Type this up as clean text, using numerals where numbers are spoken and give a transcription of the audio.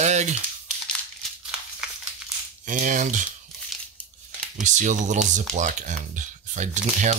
Bag. And we seal the little Ziploc end. If I didn't have